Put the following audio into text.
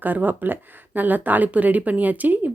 கருவேப்பிலை நல்லா தாளிப்பு ரெடி பண்ணியாச்சு.